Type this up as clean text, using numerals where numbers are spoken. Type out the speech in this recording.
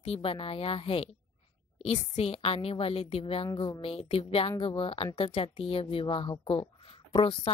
बनाया है। इससे आने वाले दिव्यांगों में दिव्यांग व अंतरजातीय विवाह को प्रोत्साहन।